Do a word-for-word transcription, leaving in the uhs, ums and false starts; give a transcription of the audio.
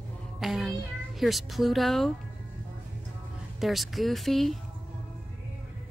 And here's Pluto. There's Goofy.